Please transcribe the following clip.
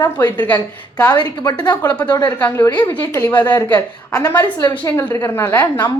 தான் போயிட்டு இருக்காங்க. காவேரிக்கு மட்டும்தான் குழப்பத்தோடு இருக்காங்களே ஒழிய விஜய் தெளிவாக தான் இருக்கார். அந்த மாதிரி சில விஷயங்கள் இருக்கிறனால நம்ம.